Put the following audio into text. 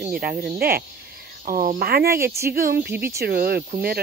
그런데 만약에 지금 비비추를 구매를